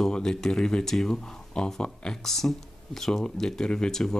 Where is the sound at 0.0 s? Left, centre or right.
Centre.